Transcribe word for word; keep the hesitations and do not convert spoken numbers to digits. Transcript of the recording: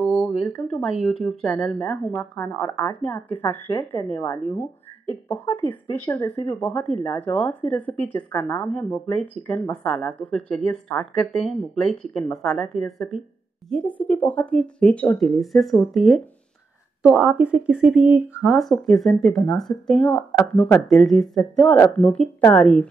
Welcome to my YouTube channel. मैं हुमा खान और आज मैं आपके साथ शेयर करने वाली हूँ एक बहुत ही स्पेशल रेसिपी, बहुत ही लाजवाब सी रेसिपी जिसका नाम है मुगलई चिकन मसाला। तो फिर चलिए स्टार्ट करते हैं मुगलई चिकन मसाला की रेसिपी। ये रेसिपी बहुत ही रिच और डिलीशियस होती है, तो आप इसे किसी भी ख़ास ओकेज़न पे बना सकते हैं और अपनों का दिल जीत सकते हैं और अपनों की तारीफ़।